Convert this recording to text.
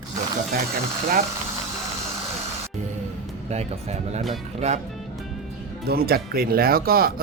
บดกาแฟกันครับ ได้กาแฟมาแล้วนะครับ ดมจากกลิ่นแล้วก็